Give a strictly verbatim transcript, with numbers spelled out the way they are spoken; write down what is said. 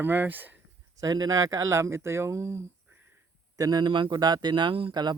Farmers, sa hindi nakakaalam, ito yung tinaniman ko dati ng kalabasa.